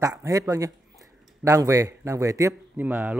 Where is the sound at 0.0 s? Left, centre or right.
Centre.